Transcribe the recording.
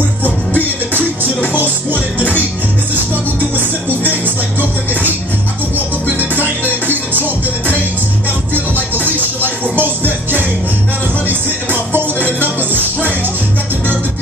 Went from being a creep to the most wanted to meet. It's a struggle doing simple things like going to eat. I could walk up in the diner and be the talk of the dames. Got I'm feeling like Alicia, like when Mos Def came. Now the honey's hitting my phone and the numbers are strange. Got the nerve to be.